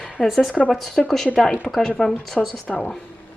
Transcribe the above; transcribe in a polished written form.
Zeskrobać co tylko się da i pokażę Wam, co zostało.